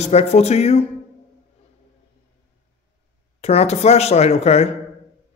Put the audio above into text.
Respectful to you? Turn off the flashlight, okay?